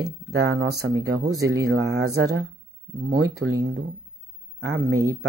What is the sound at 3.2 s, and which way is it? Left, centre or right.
Speech, right.